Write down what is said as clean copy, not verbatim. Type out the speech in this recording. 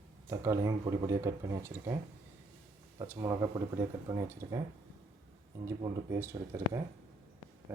தக்காளியும் பொடி பொடியாக கட் பண்ணி வச்சுருக்கேன். பச்சை மிளகா பொடி பொடியாக கட் பண்ணி வச்சுருக்கேன். இஞ்சி பூண்டு பேஸ்ட் எடுத்திருக்கேன்.